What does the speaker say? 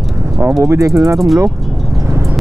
और वो भी देख लेना तुम लोग।